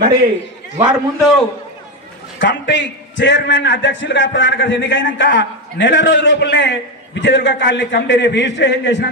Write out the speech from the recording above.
మరి వారు ముందు కమిటీ చైర్మన్ అధ్యక్షులుగా ప్రధాన కార్యదర్శి ఎన్నికైనాక నెల రోజుల లోపలనే విజయదుర్గ కాలనీ కమిటీని రిజిస్ట్రేషన్ చేసిన.